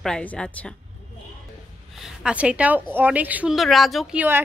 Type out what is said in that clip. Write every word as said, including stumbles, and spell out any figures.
Price. আচ্ছা আচ্ছা, এটাও অনেক সুন্দর রাজকীয়।